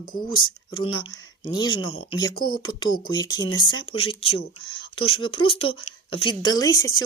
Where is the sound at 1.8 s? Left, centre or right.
Left.